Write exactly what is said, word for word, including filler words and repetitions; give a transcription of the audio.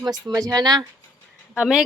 મસ્ત મજાના. અમે.